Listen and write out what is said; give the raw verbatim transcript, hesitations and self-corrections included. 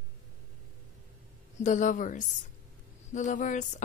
The Lovers. The Lovers.